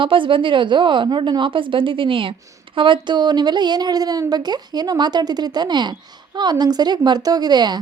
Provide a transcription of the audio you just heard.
ವಾಪಸ್ ಬಂದಿರೋದು ನೋಡಿ, ನಾನು ವಾಪಸ್ ಬಂದಿದ್ದೀನಿ. ಅವತ್ತು ನೀವೆಲ್ಲ ಏನು ಹೇಳಿದ್ರಿ ನನ್ನ ಬಗ್ಗೆ? ಏನೋ ಮಾತಾಡ್ತಿದ್ರಿ ತಾನೇ? ಹಾಂ, ನಂಗೆ ಸರಿಯಾಗಿ ಮರ್ತೋಗಿದೆ.